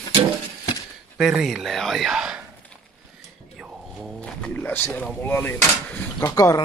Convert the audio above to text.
Perille ajaa. Joo, kyllä siellä mulla oli kakara.